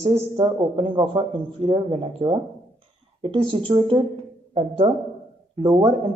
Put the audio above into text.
This is the opening of a inferior vena cava. It is situated at the lower and